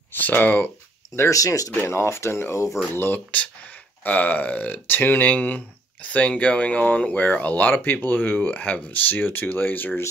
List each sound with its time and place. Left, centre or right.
0.1 s speech: left
1.1 s speech: left
1.7 s speech: left
4.0 s speech: left